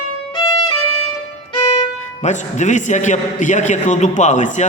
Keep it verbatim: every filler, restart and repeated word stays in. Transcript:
Бач, дивись, як я, як я кладу палець. Я